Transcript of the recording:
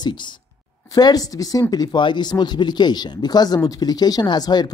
6. First, we simplify this multiplication because the multiplication has higher.